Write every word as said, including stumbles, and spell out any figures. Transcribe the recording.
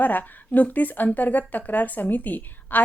नुकतीच अंतर्गत तक्रार समिती.